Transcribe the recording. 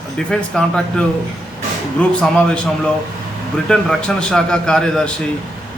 Defence contract group సమావేశంలో Britain రక్షణ శాఖ కార్యదర్శి.